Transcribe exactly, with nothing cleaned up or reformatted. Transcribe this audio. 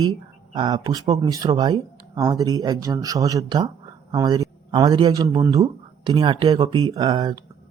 আহ, পুষ্পক মিশ্র ভাই আমাদেরই একজন সহযোদ্ধা, আমাদেরই আমাদেরই একজন বন্ধু, তিনি আরটিআই কপি।